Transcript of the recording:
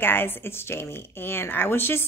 Guys, it's Jaymie, and I was just